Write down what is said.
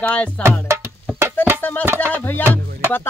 गाय साढ़। इतनी समस्या है भैया, बता।